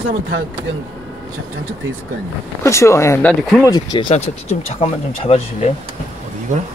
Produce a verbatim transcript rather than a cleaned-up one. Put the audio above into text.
사면 다 그냥 자- 장착돼 있을 거 아니에요. 그렇죠. 예, 나 이제 굶어 죽지. 자, 저, 좀 잠깐만 좀 잡아주실래요? 어디 이걸?